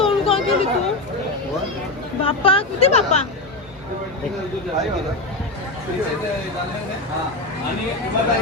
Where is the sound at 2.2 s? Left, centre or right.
Left.